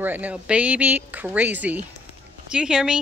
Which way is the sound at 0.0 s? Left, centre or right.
Centre.